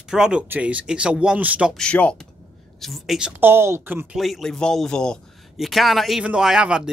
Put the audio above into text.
Product is, it's a one-stop shop. It's all completely Volvo. You cannot, even though I have had